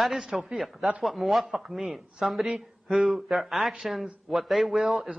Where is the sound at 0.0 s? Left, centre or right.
Centre.